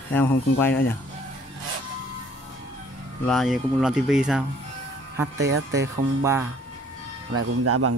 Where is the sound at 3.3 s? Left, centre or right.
Centre.